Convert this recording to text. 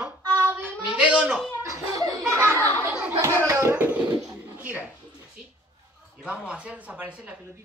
Mi dedo no. Cierra la otra. Gira. Así. Y vamos a hacer desaparecer la pelotita.